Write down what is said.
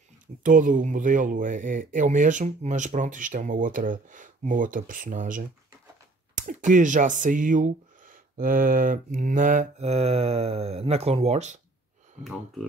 Todo o modelo é o mesmo, mas pronto, isto é uma outra personagem que já saiu na Clone Wars. Na altura.